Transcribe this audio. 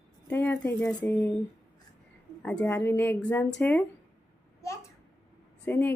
તૈયાર થઈ જશે. આજે આરવીને એક્ઝામ છે. શેની?